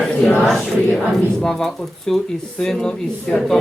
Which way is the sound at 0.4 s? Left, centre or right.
Centre.